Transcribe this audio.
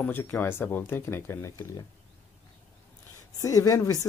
मुझे क्यों ऐसा बोलते हैं कि नहीं करने के लिए। She even wishes.